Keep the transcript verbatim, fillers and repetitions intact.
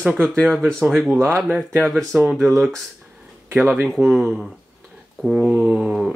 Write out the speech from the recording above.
Versão que eu tenho é a versão regular, né? Tem a versão deluxe, que ela vem com, com.